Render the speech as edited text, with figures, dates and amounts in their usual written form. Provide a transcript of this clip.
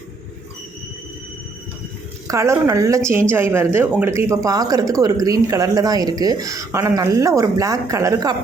கலரும் நல்லா சேஞ்ச் ஆகி வருது. உங்களுக்கு இப்போ பார்க்குறதுக்கு ஒரு க்ரீன் கலரில் தான் இருக்குது. ஆனால் நல்ல ஒரு பிளாக் கலருக்கு.